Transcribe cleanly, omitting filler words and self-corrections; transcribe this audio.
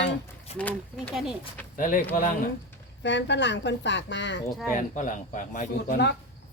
แม่นมีแค่นี้ แต่เลขฝรั่งน่ะ แฟนฝรั่งคนฝากมา โอ้แฟนฝรั่งฝากมาอยู่ตอน สูตรล็อก